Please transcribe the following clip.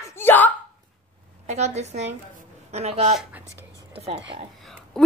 Yeah. I got this thing, and I got the fat guy.